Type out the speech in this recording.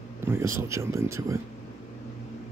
I guess I'll jump into it.